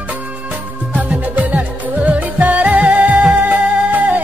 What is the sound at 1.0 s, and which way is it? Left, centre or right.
Music, right.